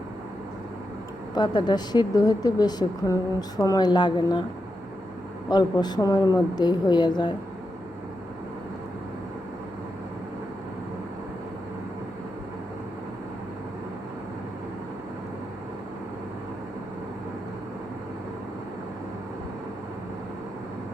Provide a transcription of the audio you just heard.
পাতাটা সিদ্ধ হতে বেশিক্ষণ সময় লাগে না, অল্প সময়ের মধ্যেই হয়ে যায়।